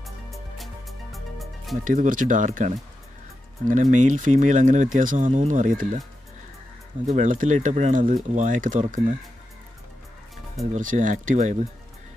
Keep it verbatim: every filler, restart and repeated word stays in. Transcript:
മറ്റേത് കുറച്ച് ഡാർക്കാണ്. അങ്ങനെ മെയിൽ ഫീമെയിൽ അങ്ങനെ വ്യത്യാസമാണോ എന്നും അറിയത്തില്ല. നമുക്ക് വെള്ളത്തിലിട്ടപ്പോഴാണ് അത് വായൊക്കെ തുറക്കുന്നത്, അത് കുറച്ച് ആക്റ്റീവായത്.